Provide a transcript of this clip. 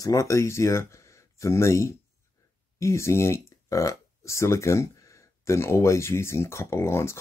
It's a lot easier for me using silicone than always using copper lines.